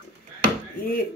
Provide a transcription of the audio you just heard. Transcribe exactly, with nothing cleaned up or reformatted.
ये।